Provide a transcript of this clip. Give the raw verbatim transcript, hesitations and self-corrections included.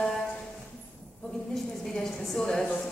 Powinnyśmy zmieniać fryzurę, bo